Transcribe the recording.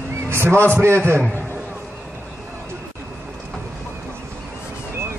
Stimați prieteni,